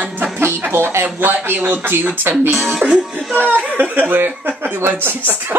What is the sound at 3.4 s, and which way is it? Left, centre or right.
Speech, right.